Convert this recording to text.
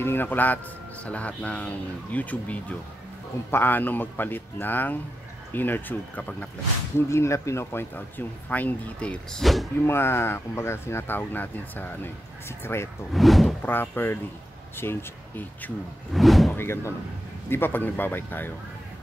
Tinignan ko lahat sa lahat ng YouTube video kung paano magpalit ng inner tube kapag na-flat. Hindi nila pinopoint out yung fine details. Yung mga, kumbaga, sinatawag natin sa ano eh, sikreto to properly change a tube. Okay, ganito, no? Di ba pag nagbabike tayo,